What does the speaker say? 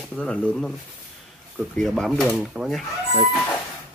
Rất là lớn, nó cực kỳ là bám đường các bác nhé. Đấy.